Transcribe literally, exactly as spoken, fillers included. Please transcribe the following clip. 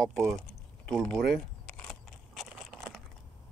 Apă tulbure.